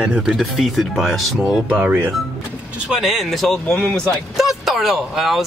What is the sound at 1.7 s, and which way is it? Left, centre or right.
Speech, right.